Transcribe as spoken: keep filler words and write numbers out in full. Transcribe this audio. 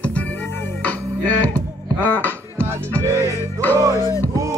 Yeah, ah. três, dois, um.